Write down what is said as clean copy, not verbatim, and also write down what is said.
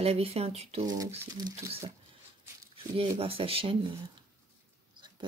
Elle avait fait un tuto aussi de tout ça. Je voulais aller voir sa chaîne. Ce serait pas